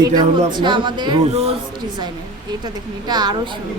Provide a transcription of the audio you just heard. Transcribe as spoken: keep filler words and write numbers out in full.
এটা হলো হচ্ছে আপনার রোজ। আমাদের রোজ ডিজাইনের। এটা দেখেন, এটা আরো সুন্দর।